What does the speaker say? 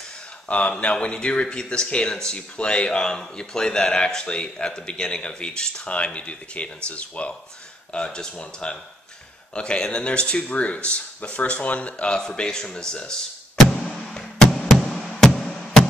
Now, when you do repeat this cadence, you play that actually at the beginning of each time you do the cadence as well, just one time. Okay, and then there's two grooves. The first one for bass drum is this.